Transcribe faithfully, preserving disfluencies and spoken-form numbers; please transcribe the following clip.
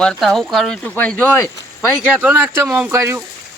વર્તા હું કરું તું પછી જોઈ, પછી કહેતો નાખ ચમ આમ કર્યું.